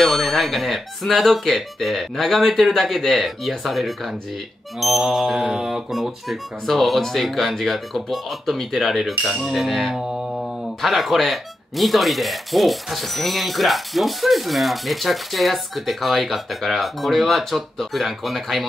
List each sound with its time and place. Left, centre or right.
0.0 s speech: centre
4.7 s music: centre
5.9 s speech: centre